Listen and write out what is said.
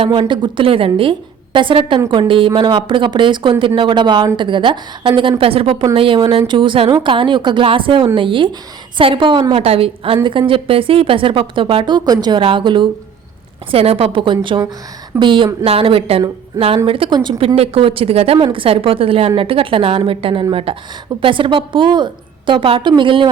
అంటే గుర్తులేదండి. పెసరట్టు అనుకోండి, మనం అప్పటికప్పుడు వేసుకొని తిన్నా కూడా బాగుంటుంది కదా, అందుకని పెసరపప్పు ఉన్నాయి ఏమోనని చూశాను. కానీ ఒక గ్లాసే ఉన్నాయి, సరిపోవన్నమాట అవి. అందుకని చెప్పేసి పెసరపప్పుతో పాటు కొంచెం రాగులు, శనగపప్పు కొంచెం, బియ్యం నానబెట్టాను. నానబెడితే కొంచెం పిండి ఎక్కువ వచ్చింది కదా, మనకు సరిపోతుందిలే అన్నట్టుగా అట్లా నానబెట్టాను అనమాట. పెసరపప్పుతో పాటు మిగిలిన.